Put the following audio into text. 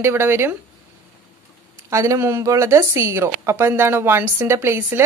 ഇവിടെ വരും, അതിന് മുമ്പുള്ളത് 0. അപ്പൊ എന്താണ്? വൺസിന്റെ പ്ലേസിൽ.